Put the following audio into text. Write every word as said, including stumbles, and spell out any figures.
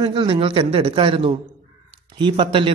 നിങ്ങൾക്ക് എന്തെടുക്കായിരുന്നു? ഈ പത്തല്ലേ?